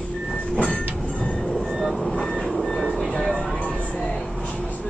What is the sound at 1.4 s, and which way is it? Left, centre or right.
Train, centre.